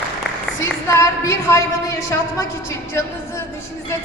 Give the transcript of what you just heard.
Sizler bir hayvanı yaşatmak için canınızı dişinize